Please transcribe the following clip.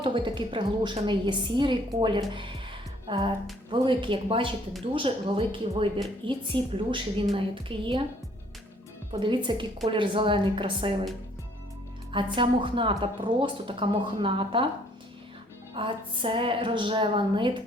Такий приглушений, є сірий колір. Великий, як бачите, дуже великий вибір. І ці плюшеві нитки є. Подивіться, який колір зелений красивий. А ця мохната, просто така мохната. А це рожева нитка.